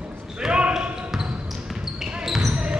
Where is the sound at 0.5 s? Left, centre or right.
Right.